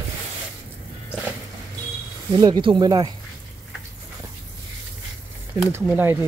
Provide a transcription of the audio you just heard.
Đến lượt cái thùng bên này. Đến lượt thùng bên này thì.